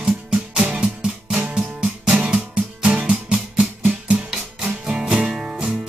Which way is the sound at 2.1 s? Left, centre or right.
Right.